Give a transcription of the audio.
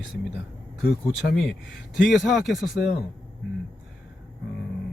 있습니다. 그 고참이 되게 사악했었어요.